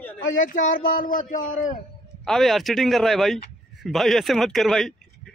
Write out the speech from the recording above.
ये 4 बॉल हुआ 4। अबे यार चीटिंग कर रहा है भाई, भाई ऐसे मत कर भाई।